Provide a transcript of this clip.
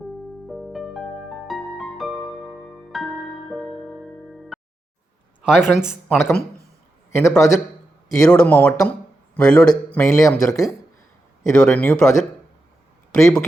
Hi friends, வணக்கம். இந்த project Erode மாவட்டம் வெள்ளோடு மெயின்லேயே அமைஞ்சிருக்கு. இது ஒரு new project. Pre booking.